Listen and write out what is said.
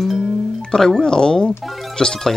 But I will, just to play